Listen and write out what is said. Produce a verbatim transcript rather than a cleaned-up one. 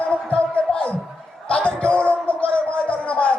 এমন কাউকে পাই, তাদেরকে উলঙ্গ করে ময়দানে নামায়।